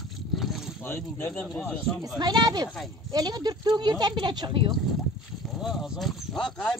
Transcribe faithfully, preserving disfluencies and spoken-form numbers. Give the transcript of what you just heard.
Ne, nereden bileceksin? İsmail abi elini dürttüğün yerden bile çıkıyor. Valla azaldı şu. Ha kay.